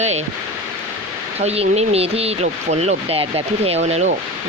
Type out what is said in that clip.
ย เขายิงไม่มีที่หลบฝนหลบแดดแบบพี่เทลนะลูก